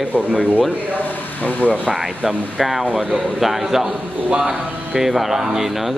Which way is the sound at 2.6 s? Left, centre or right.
Centre.